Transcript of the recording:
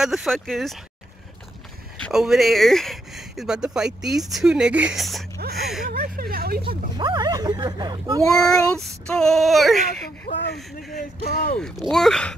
Motherfuckers over there is about to fight these two niggas. World star. World.